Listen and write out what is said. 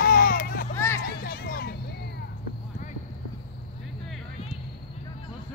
Take that from him.